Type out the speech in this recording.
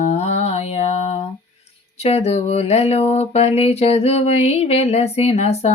చదువుల లోపలి చదువై వెలసిన.